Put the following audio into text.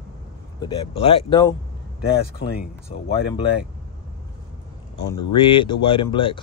But that black though, that's clean. So white and black. On the red, the white and black.